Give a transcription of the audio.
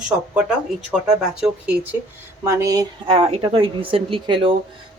সবকটা এই 6টা ব্যাচেও খেয়েছে। মানে এটা তো রিসেন্টলি খেলো।